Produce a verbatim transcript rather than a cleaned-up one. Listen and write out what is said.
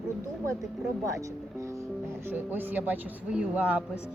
Продумати, пробачити. Е, Що ось я бачу свої лапи.